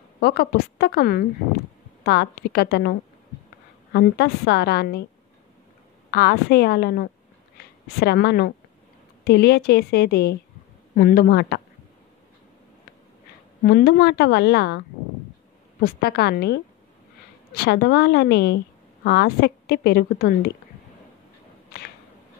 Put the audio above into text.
ఒక పుస్తకం తాత్వికతను, అంతస్సారాన్ని, ఆశయాలను, శ్రమను తెలియచేసేదే ముందు మాట. ముందు మాట వల్ల పుస్తకాన్ని చదవాలనే ఆసక్తి పెరుగుతుంది.